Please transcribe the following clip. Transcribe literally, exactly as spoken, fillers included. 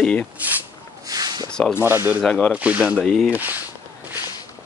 Aí. Pessoal, os moradores agora cuidando aí.